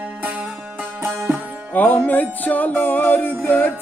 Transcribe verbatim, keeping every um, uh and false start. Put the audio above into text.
Ahmet çalar dert.